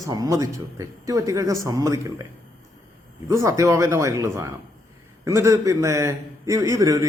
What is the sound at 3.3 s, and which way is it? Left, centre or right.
A man's voice, centre.